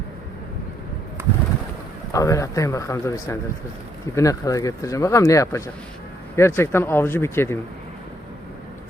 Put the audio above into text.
Abi atlayın bakalım, dur bir sen, dur, dur. Dibine kadar götüreceğim. Bakalım ne yapacak. Gerçekten avcı bir kedi mi?